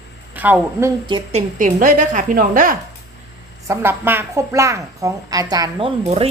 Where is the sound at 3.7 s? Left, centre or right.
Centre.